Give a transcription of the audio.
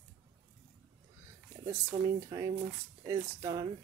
The swimming time is done.